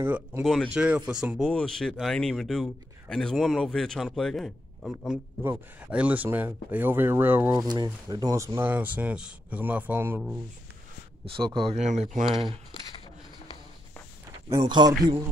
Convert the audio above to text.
I'm going to jail for some bullshit I ain't even do, and this woman over here trying to play a game. Hey, listen, man. They over here railroading me. They doing some nonsense because I'm not following the rules. The so-called game they playing. They gonna call the people.